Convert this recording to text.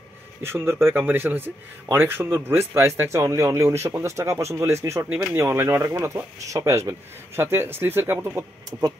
কি সুন্দর করে কম্বিনেশন হয়েছে, অনেক সুন্দর ড্রেস। প্রাইস থাকছে অনলি 1950 টাকা। পছন্দ হলে স্ক্রিনশট নেবেন, নিয়ে অনলাইনে অর্ডার করবেন অথবা শপে আসবেন। সাথে স্লিভসের কাপড় তো।